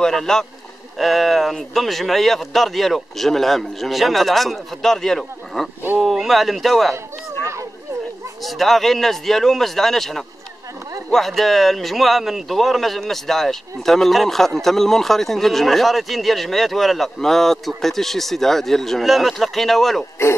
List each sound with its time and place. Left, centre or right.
0.0 s speech: centre
8.4 s speech: centre